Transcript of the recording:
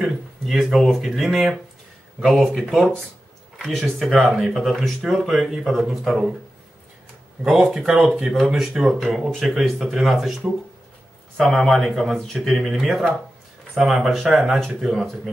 Есть головки длинные, головки торкс и шестигранные под 1/4 и под 1/2. Головки короткие под 1/4, общее количество 13 штук. Самая маленькая у нас 4 мм, самая большая на 14 мм.